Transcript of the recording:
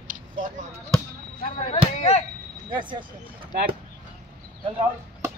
Back.